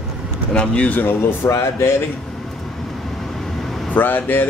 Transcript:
And I'm using a little Fry Daddy.